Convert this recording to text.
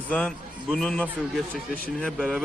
Bunun nasıl gerçekleştiğini hep beraber.